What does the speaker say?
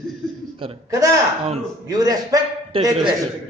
Correct. కదా? అవును. Give respect, take respect.